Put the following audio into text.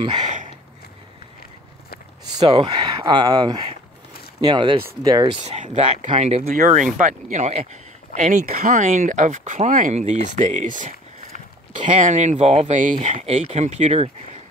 You know, there's that kind of luring, but, you know, any kind of crime these days can involve a computer.